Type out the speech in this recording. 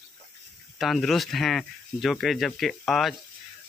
तंदुरुस्त हैं, जो कि जबकि आज।